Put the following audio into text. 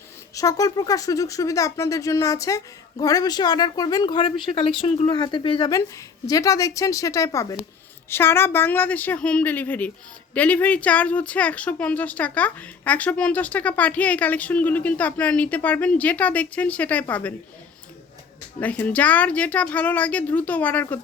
সকল প্রকার সুযোগ সুবিধা আপনাদের জন্য আছে। ঘরে বসে অর্ডার করবেন, ঘরে বসে কালেকশনগুলো হাতে পেয়ে যাবেন। যেটা দেখছেন সেটাই পাবেন। সারা বাংলাদেশে home delivery. Delivery charge হচ্ছে 150 টাকা। 150 টাকা পাঠিয়ে এই কালেকশনগুলো কিন্তু আপনারা নিতে পারবেন। যেটা দেখছেন সেটাই পাবেন। দেখেন, যার যেটা ভালো লাগে দ্রুত অর্ডার করতে।